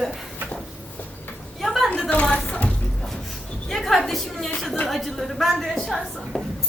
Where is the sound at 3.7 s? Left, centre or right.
Centre.